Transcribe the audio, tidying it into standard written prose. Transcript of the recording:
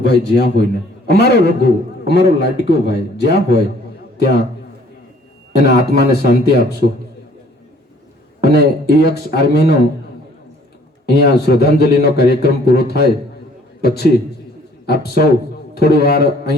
ભાઈ જ્યાં હોય ને, અમારો રઘુ, અમારો લાડકો ભાઈ જ્યાં હોય ત્યાં એના આત્માને શાંતિ આપશો. અને એક્સ આર્મીનો અહીંયા શ્રદ્ધાંજલિનો કાર્યક્રમ પૂરો થાય પછી આપ સૌ થોડી વાર.